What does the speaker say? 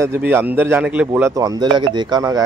जब ये अंदर जाने के लिए बोला तो अंदर जाके देखा ना।